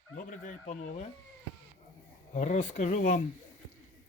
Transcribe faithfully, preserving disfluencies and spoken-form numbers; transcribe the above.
Добрий день, панове. Розкажу вам.